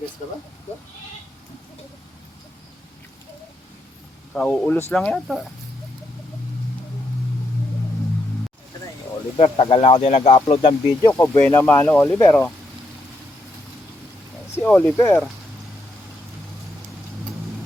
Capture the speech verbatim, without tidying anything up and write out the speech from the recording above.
Kauulos lang yata. Oliver, tagal na ako din nag-upload ng video ko. Buena mano, Oliver, oh. Si Oliver.